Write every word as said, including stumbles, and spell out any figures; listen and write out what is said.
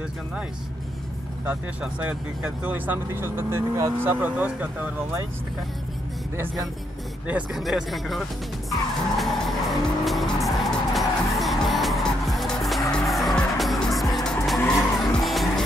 Diezgan nice. Tā tiešām sajūta bija, kad tūlīt sametīšos, bet tā kā tu saproti tos, ka tev ir vēl leņķis, tā kā diezgan, diezgan, diezgan grūti.